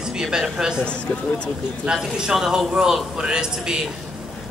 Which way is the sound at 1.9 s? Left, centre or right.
Right.